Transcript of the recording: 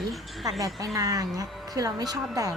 ตากแดดไปนาอย่างเงี้ย คือเราไม่ชอบแดด